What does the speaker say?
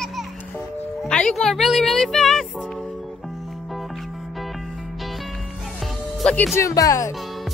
Are you going really, really fast? Look at Junebug.